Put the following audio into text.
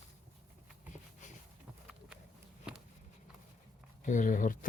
Перегортаємо.